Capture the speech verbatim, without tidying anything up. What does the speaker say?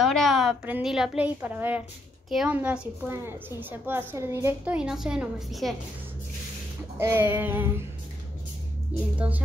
Ahora prendí la Play para ver qué onda, si puede, si se puede hacer directo y no sé, no me fijé. Eh, y entonces.